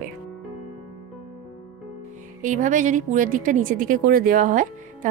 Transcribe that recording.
এইভাবে যদি পুরের দিকটা নিচের দিকে করে দেওয়া হয়।